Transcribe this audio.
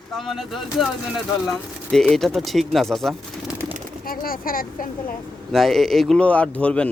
তার মানে ধরছে, ওই জন্য ধরলাম। তো এটা তো ঠিক না চাচা। না, এগুলো আর ধরবেন।